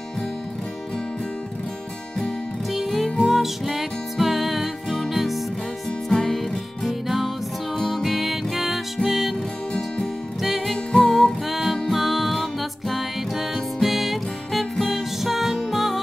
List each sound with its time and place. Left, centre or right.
2.2 s music: centre
5.9 s music: centre
10.4 s music: centre
10.9 s music: centre
11.4 s music: centre